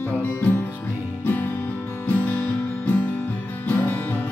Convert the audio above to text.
Follows me.